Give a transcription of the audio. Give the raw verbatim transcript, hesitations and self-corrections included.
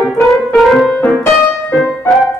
(no speech)